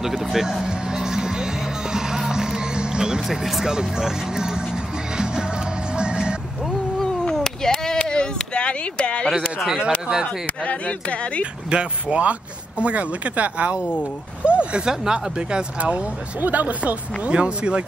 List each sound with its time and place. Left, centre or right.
0.0 s music: centre
3.4 s speech: centre
5.1 s music: centre
7.3 s chop: centre
8.0 s a sound: left
10.2 s speech: left
11.7 s speech: right
14.4 s a sound: right
14.9 s speech: right
16.3 s speech: right
17.3 s speech: right